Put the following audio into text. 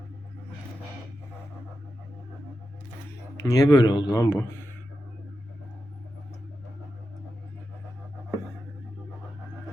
Niye böyle oldu lan bu?